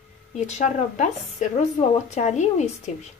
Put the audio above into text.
يتشرب بس الرز واوطي عليه ويستوي.